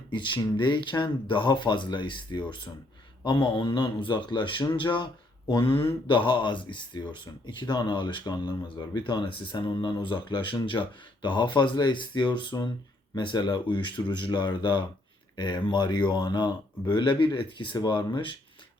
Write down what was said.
İçindeyken daha fazla istiyorsun. Ama ondan uzaklaşınca onun daha az istiyorsun. İki tane alışkanlığımız var. Bir tanesi sen ondan uzaklaşınca daha fazla istiyorsun. Mesela uyuşturucularda marihuana böyle bir etkisi varmış.